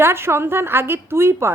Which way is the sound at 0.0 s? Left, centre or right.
Right.